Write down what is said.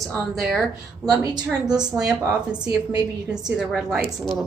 On there. Let me turn this lamp off and see if maybe you can see the red lights a little.